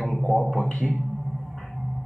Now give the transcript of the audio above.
Um copo aqui.